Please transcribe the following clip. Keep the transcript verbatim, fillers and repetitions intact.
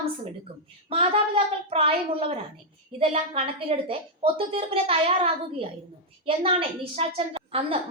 താമസമെടുക്കും. മാതാപിതാക്കൾ പ്രായമുള്ളവരാണ്. ഇതെല്ലാം കണക്കിലെടുത്ത് ഒത്തുതീർപ്പിന് തയ്യാറാകുകയായിരുന്നു എന്നാണ് നിഷാൽ ചന്ദ്ര അന്ന്.